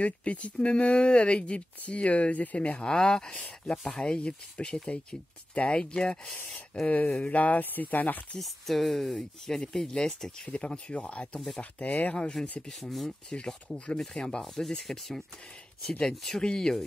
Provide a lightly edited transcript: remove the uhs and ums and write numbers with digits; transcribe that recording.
Une autre petite meumeu avec des petits éphéméras. Là, pareil, une petite pochette avec une petite tag. Là, c'est un artiste qui vient des pays de l'Est, qui fait des peintures à tomber par terre. Je ne sais plus son nom. Si je le retrouve, je le mettrai en barre de description. C'est de la tuerie.